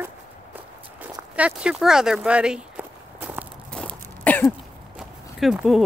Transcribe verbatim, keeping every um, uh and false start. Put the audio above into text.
That's your brother, buddy. Good boy.